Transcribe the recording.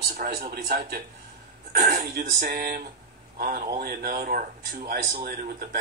Surprised nobody typed it. You do the same on only a node or two isolated with the